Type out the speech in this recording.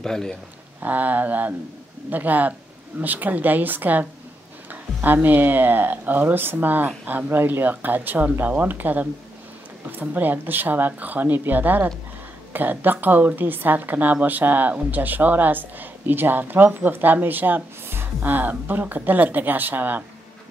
بله. دیگه مشکل دایست که امی عروس ما امرای لیاقت جان روان کردم، گفتم برو یک دو شب خانه بیادرت که دق آوردی صد که نباشه، اونجا شار است، اینجا اطراف گفته می‌شه، برو که دلت دیگه شوه.